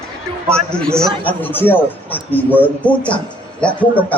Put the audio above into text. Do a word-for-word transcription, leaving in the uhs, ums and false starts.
Mandee Work Official Mandee Work ผู้จัดและผู้กำกับ